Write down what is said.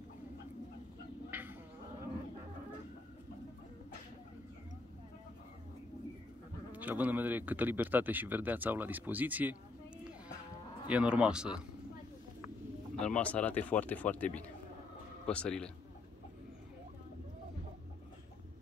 Și având în vedere câtă libertate și verdeață au la dispoziție, e normal să arate foarte, foarte bine păsările.